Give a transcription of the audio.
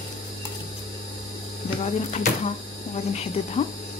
دابا غادي نقلبها وغادي نحددها.